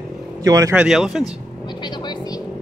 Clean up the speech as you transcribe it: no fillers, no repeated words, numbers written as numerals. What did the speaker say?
Do you want to try the elephant? Want to try the horsey?